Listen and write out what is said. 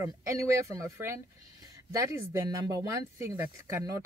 From anywhere, from a friend. That is the number one thing that cannot